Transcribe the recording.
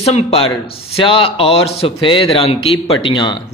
जिस्म पर स्याह और सफ़ेद रंग की पट्टियाँ।